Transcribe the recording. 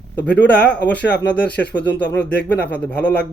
তো ভিডিওটা অবশ্যই আপনাদের শেষ পর্যন্ত আপনারা দেখবেন, আপনাদের ভালো লাগবে।